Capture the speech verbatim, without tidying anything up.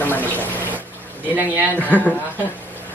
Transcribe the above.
Naman na siya. Hindi lang yan. ah,